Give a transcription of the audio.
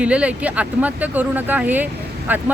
लिहिलेलं आहे की आत्महत्या करू नका, हे.